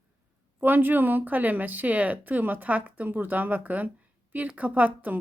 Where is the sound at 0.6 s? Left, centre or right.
Right.